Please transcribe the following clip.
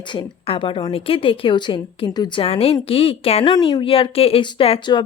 আবার অনেকে দেখেওছেন। কিন্তু জানেন কি কেন নিউ ইয়র্কে এই স্ট্যাচু অফ